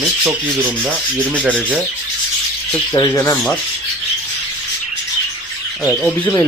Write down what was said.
Çok iyi durumda. 20 derece. 40 derece nem var. Evet, o bizim.